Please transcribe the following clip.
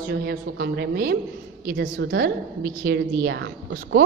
जो है उसको कमरे में इधर से उधर बिखेर दिया उसको।